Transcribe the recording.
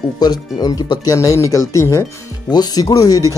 ऊपर उनकी पत्तियां नहीं निकलती हैं, वो सिकुड़ी हुई दिखाई।